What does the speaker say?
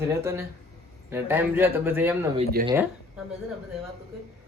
રહેતો ને ટાઈમ જોઈએ તો બધું એમનો વહી ગયો હે. અમે જરા બધા વાતો કરી.